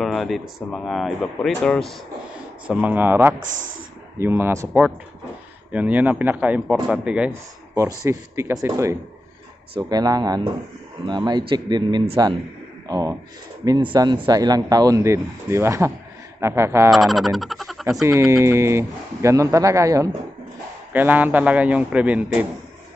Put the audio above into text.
Na dito sa mga evaporators, sa mga racks, yung mga support. Yun ang pinaka-importante, guys. For safety kasi ito eh. So kailangan na mai-check din minsan. Oh, minsan sa ilang taon din, di ba? Nakakaano din. Kasi ganun talaga yon. Kailangan talaga yung preventive.